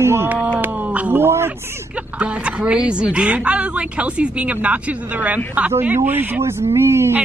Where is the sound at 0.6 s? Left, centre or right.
Right.